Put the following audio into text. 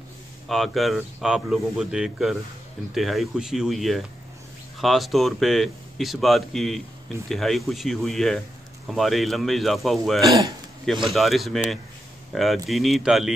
आकर आप लोगों को देखकर इंतहाई खुशी हुई है। ख़ास तौर पे इस बात की इंतहाई खुशी हुई है, हमारे इल्म में इजाफ़ा हुआ है कि मदारिस में दीनी तालीम।